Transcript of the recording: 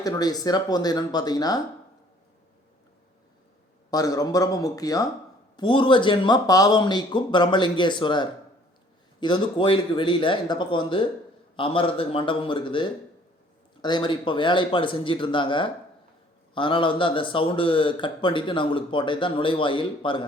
இதனுடைய சிறப்பு வந்து என்னென்னு பார்த்தீங்கன்னா பாருங்கள், ரொம்ப ரொம்ப முக்கியம். பூர்வ ஜென்ம பாவம் நீக்கும் பிரம்மலிங்கேஸ்வரர். இது வந்து கோயிலுக்கு வெளியில் இந்த பக்கம் வந்து அமர்றதுக்கு மண்டபம் இருக்குது. அதே மாதிரி இப்போ வேலைப்பாடு செஞ்சிட்டு இருந்தாங்க. அதனால் வந்து அந்த சவுண்டு கட் பண்ணிவிட்டு நான் உங்களுக்கு போட்டது தான் நுழைவாயில். பாருங்கள்.